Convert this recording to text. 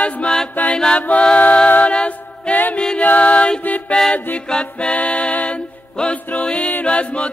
Matas e lavouras e milhões de pés de café, construíram as